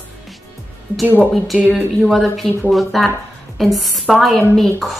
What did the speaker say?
do what we do. You are the people that inspire me.